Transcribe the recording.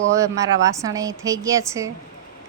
હવે મારા વાસણ એ થઈ ગયા છે.